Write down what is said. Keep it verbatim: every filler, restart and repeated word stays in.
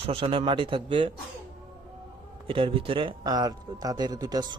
শ্মশানের মাটি থাকবে এটার ভিতরে, আর তাদের দুটা।